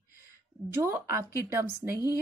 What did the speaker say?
जो आपकी टर्म्स नहीं।